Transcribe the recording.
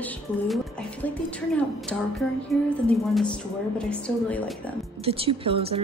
Blue. I feel like they turn out darker in here than they were in the store, but I still really like them. The two pillows that are